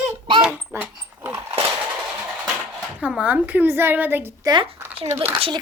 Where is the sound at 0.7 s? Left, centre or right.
Right.